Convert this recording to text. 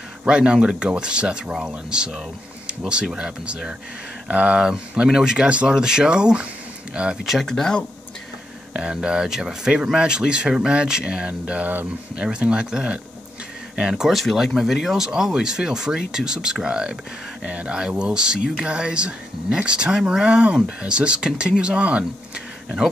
Right now I'm going to go with Seth Rollins, so we'll see what happens there. Let me know what you guys thought of the show, if you checked it out. And did you have a favorite match, least favorite match, and everything like that. And of course, if you like my videos, always feel free to subscribe. And I will see you guys next time around as this continues on. And hopefully